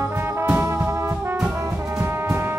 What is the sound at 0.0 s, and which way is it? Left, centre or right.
Brass instrument, right.